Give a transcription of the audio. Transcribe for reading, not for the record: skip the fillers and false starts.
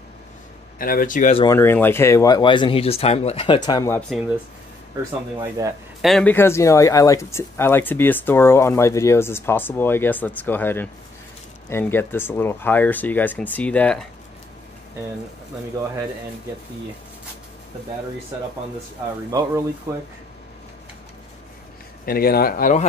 And I bet you guys are wondering, like, hey, why isn't he just time-lapsing this or something like that? And because, you know, I like to be as thorough on my videos as possible, I guess. Let's go ahead and get this a little higher so you guys can see that. And let me go ahead and get the battery set up on this remote really quick. And again, I don't have